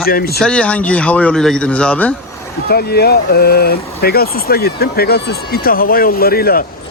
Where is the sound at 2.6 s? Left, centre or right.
Left.